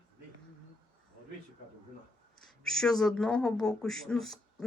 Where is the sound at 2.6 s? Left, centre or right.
Centre.